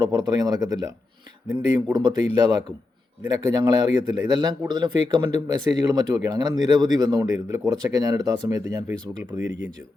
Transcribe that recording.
പുറത്തിറങ്ങി നടക്കത്തില്ല, നിന്റെയും കുടുംബത്തെ ഇല്ലാതാക്കും, നിനക്ക് ഞങ്ങളെ അറിയത്തില്ല. ഇതെല്ലാം കൂടുതലും ഫേക്ക് കമൻറ്റും മെസ്സേജുകളും മറ്റുമൊക്കെയാണ്. അങ്ങനെ നിരവധി വന്നുകൊണ്ടിരുന്നു. ഇതിൽ കുറച്ചൊക്കെ ഞാനെടുത്ത ആ സമയത്ത് ഞാൻ ഫേസ്ബുക്കിൽ പ്രതികരിക്കുകയും ചെയ്തു.